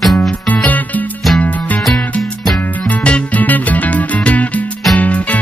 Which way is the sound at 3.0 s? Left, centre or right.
Left.